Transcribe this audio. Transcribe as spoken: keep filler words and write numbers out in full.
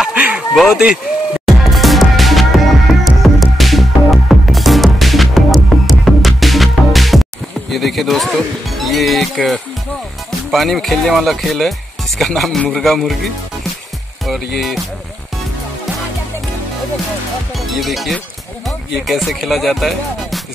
बहुत ही। ये देखिए दोस्तों, ये एक पानी में खेलने वाला खेल है जिसका नाम मुर्गा मुर्गी। और ये ये देखिए ये कैसे खेला जाता है।